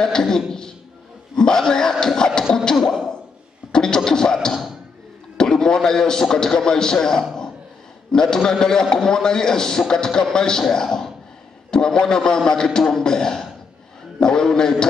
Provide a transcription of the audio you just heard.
Yake nini? Maana yake hatukujua tulichokifata. Tulimwona Yesu katika maisha yao na tunaendelea kumwona Yesu katika maisha yao. Tumemwona mama akituombea, na wewe unahitaji.